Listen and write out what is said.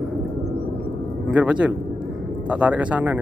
Minggir bocil. Tak tarik ke sana nih.